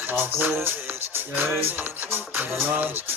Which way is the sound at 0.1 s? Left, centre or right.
Right.